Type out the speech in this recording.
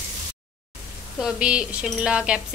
तो अभी शिमला कैप्सिकम।